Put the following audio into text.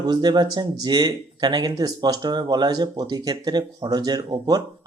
বুঝতে পারছেন যে এখানে কিন্তু স্পষ্টভাবে বলা হয়েছে প্রতি ক্ষেত্রে খরচের ওপর।